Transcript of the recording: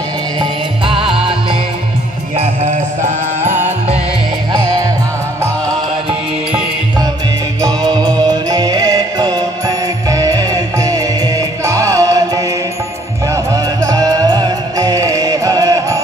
काले यह संदेह हमारी। तुम गोरे तुम कैसे काले, यह संदेह।